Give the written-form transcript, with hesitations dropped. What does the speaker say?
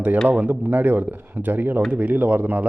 அந்த இலை வந்து முன்னாடியே வருது, ஜரிகை இலை வந்து வெளியில் வரதுனால.